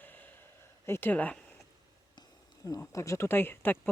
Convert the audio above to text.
I tyle. No, także tutaj tak.